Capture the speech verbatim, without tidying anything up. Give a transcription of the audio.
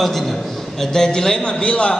Godina. Da je dilema bila.